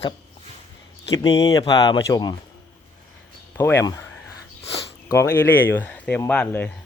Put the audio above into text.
ครับ คลิปนี้จะพามาชม power amp กองเอเล่อยู่เต็มบ้านเลย